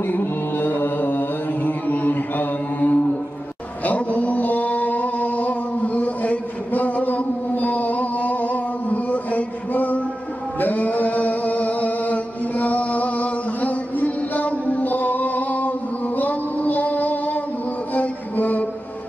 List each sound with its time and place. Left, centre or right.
0.0 s mantra: left
3.8 s a sound: left
10.6 s singing: left
16.2 s music: left